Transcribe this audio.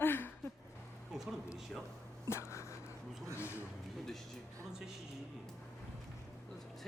형 34이야? 뭐 34이야? 34이지. 33이지.